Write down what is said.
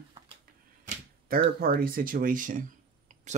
Third party situation.